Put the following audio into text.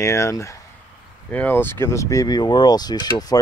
And yeah, let's give this baby a whirl, see if she'll fire.